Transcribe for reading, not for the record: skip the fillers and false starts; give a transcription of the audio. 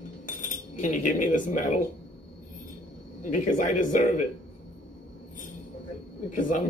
Can you give me this medal? Because I deserve it. Because I'm